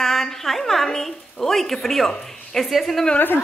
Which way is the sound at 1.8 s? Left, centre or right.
Centre.